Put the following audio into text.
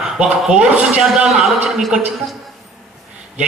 ఒక కోర్సు చేద్దామన్న ఆలోచన మీకు వచ్చిందా?